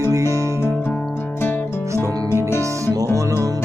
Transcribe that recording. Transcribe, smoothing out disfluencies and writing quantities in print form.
Što mi nismo onom.